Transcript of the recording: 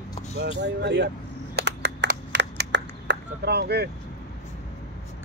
बस बढ़िया। 17 हो गए।